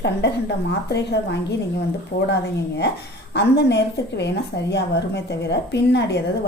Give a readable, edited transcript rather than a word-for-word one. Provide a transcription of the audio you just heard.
கண்ட கண்ட மாத்திரைகளை வாங்கி நீங்கள் வந்து போடாதீங்க. அந்த நேரத்துக்கு வேணால் சரியாக வருமே தவிர பின்னாடி, அதாவது